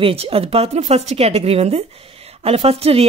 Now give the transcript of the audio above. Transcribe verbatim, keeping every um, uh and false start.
அது பார்த்தோன்னா first category வந்து அதில் ஃபஸ்ட்டு.